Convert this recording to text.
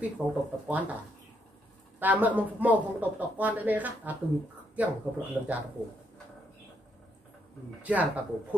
Abih phong tục tập quán ta. Ta mă mơ̆ng hmâo phong tục tập quán anai kah, ta tui kiăng kơ bruă lŏn čar ta pô. Čar ta pô, phŭn.